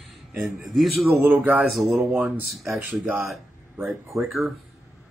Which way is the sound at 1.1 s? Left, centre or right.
Right.